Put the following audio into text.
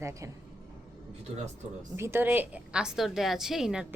দেখেন ভিতরে আস্তর আছে, ভিতরে আস্তর দেওয়া আছে, ইনার।